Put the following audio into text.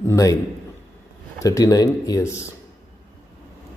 9, 39 years.